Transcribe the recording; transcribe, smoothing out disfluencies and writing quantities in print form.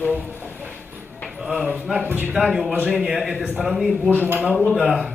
В знак почитания, уважения этой страны, Божьего народа.